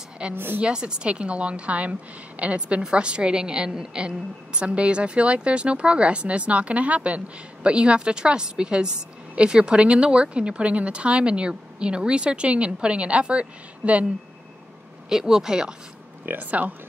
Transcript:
And yes, it's taking a long time and it's been frustrating, and some days I feel like there's no progress and it's not going to happen. But you have to trust, because if you're putting in the work and you're putting in the time and you're, you know, researching and putting in effort, then it will pay off. Yeah. So.